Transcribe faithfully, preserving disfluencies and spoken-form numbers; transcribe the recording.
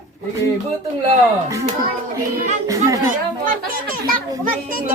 Sige, butong lo. Magtiti. Magtiti.